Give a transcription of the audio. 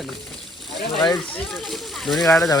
Guys, दोन्ही गाड्या.